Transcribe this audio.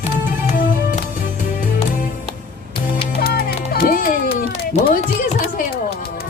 네, 멋지게 사세요.